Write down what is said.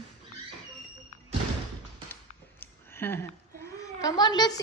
Come on, let's